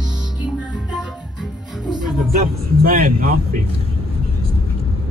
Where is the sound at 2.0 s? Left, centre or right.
Right.